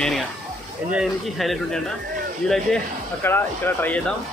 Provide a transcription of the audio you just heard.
మెయిన్గా ఎంజాయ్ చేయడానికి హైలైట్ ఉంటాయంట. వీలైతే అక్కడ ఇక్కడ ట్రై చేద్దాం.